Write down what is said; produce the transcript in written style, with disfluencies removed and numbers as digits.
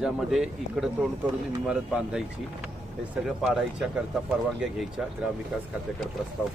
त्यामध्ये इकडं तोंड करून इमारत बांधायची, हे सगळं पाडायच्या करता परवानग्या घ्यायच्या, ग्रामविकास खात्याकडे प्रस्ताव.